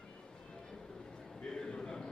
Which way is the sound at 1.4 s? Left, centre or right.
Centre.